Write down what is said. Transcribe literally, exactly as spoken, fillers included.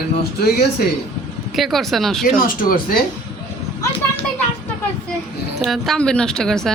নষ্ট হয়ে গেছে। কে করছে নষ্ট? কে নষ্ট করছে? তাম্বি নষ্ট করছে।